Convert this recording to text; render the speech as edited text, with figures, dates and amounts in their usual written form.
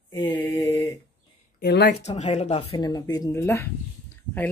Like-tan hayla dhaafinina biidnillah.